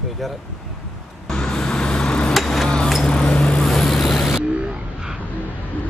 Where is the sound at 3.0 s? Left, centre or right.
Centre.